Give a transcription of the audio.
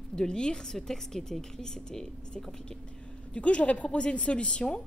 De lire ce texte qui était écrit, c'était compliqué. Du coup, je leur ai proposé une solution.